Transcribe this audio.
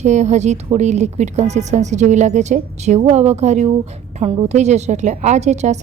હજી થોડી liquid consistency જેવી લાગે છે. જેવું આ વઘાર્યું ઠંડુ થઈ જશે એટલે આ જે ચાસણી.